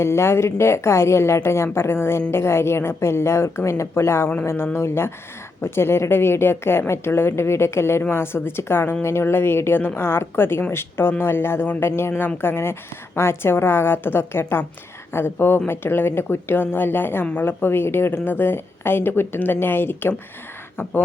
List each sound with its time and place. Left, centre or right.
0.0 s a woman's voice: left